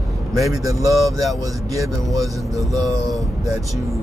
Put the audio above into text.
Maybe the love that was given wasn't the love that you